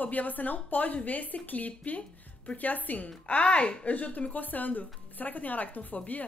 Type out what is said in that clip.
Você não pode ver esse clipe, porque assim... Ai, eu juro, tô me coçando. Será que eu tenho aracnofobia?